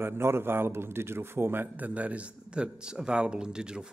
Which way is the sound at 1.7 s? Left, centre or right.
Right.